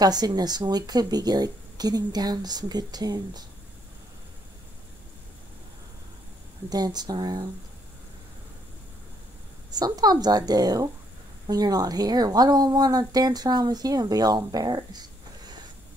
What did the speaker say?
Discussing this when we could be like getting down to some good tunes and dancing around. Sometimes I do when you're not here. Why do I want to dance around with you and be all embarrassed?